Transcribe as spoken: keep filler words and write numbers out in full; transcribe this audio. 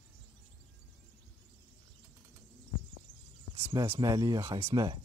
اسمع اسمع ليا اخاي اسمع.